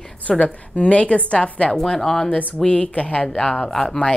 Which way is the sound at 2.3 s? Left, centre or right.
Left.